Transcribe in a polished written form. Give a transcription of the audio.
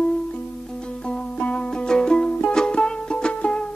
(no speech)